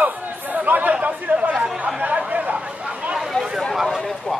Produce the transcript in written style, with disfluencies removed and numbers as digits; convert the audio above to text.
Non, je t'en suis pas là. C'est malhonnête quoi.